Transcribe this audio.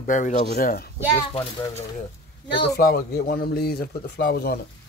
Buried over there. Put this bunny buried over here. No. Put the flower. Get one of them leaves and put the flowers on it.